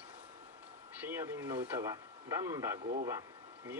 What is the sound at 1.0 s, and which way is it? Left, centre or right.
Speech, centre.